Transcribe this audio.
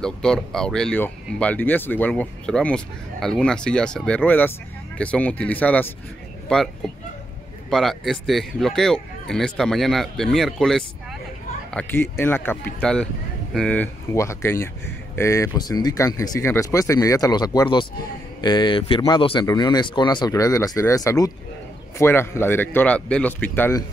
Doctor Aurelio Valdivieso. De igual observamos algunas sillas de ruedas que son utilizadas para este bloqueo en esta mañana de miércoles aquí en la capital oaxaqueña. Pues indican, exigen respuesta inmediata a los acuerdos firmados en reuniones con las autoridades de la Secretaría de Salud. Fuera la directora del hospital.